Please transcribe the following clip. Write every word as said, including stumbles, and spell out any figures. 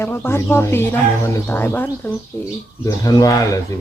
งว่าบ้านพ่อปีเนาะตายบ้านถึงปี เดือนธันวาแหละสิ